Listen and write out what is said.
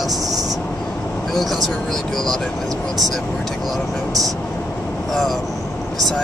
The only class where I really do a lot in is World Civ, where I take a lot of notes. Besides